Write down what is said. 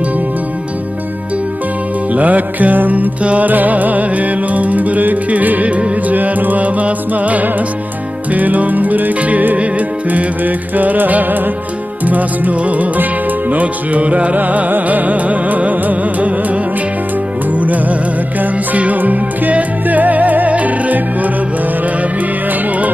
La cantará el hombre que ya no amas más, el hombre que te dejará, mas no llorará. Una canción que te recordará mi amor.